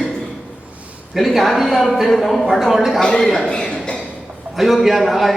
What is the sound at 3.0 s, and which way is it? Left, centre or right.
Speech, left.